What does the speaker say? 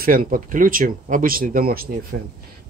Фен подключим, обычный домашний фен.